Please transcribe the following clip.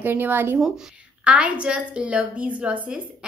करने वाली हूँ। I just love these glosses.